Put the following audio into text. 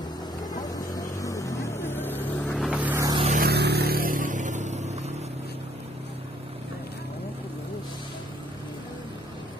Faz o xixi.